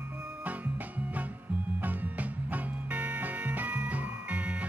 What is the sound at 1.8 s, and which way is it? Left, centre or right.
Music, right.